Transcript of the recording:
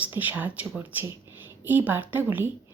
বুঝতে সাহায্য করছে। এই বার্তাগুলি।